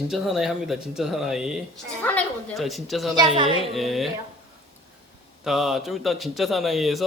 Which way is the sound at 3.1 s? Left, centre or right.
Centre.